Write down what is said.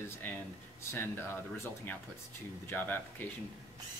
And send the resulting outputs to the Java application.